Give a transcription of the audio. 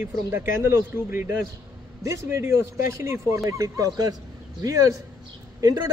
From the Kennel of True Breeders. This video especially for my TikTokers viewers.